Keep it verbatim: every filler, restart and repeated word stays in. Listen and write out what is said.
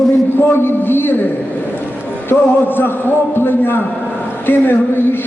Струмінкої віри, того захоплення тими героїчними.